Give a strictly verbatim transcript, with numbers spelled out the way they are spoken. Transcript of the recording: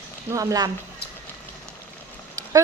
นัวอำลำ.